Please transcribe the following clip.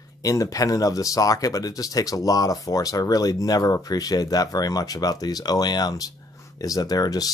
independent of the socket, but it just takes a lot of force. I really never appreciated that very much about these OEMs, is that they're just